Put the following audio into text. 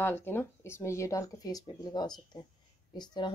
डाल के ना इसमें ये डाल के फेस पे भी लगा सकते हैं इस तरह।